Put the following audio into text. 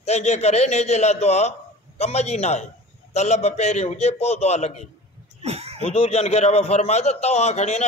تنهن جي ڪري انهي جي لاء دعا ڪم جي ناهي. طلب پهرين هجي پوء دعا لڳي. حضور جن کي رب فرمايو ته توهان کڻي نه.